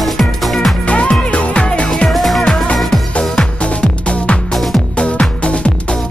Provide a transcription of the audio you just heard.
Hey, yeah, yeah.